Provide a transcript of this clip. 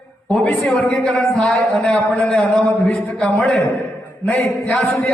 OBC વર્ગીકરણ થાય અને આપણને અનામત 20% મળે નહીં ત્યાં સુધી.